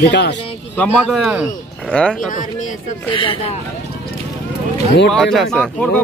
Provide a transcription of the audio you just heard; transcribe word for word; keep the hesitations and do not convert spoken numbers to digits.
विकास। समझ रहे हैं। हाँ? बिहार में सबसे ज्यादा। अच्छा से।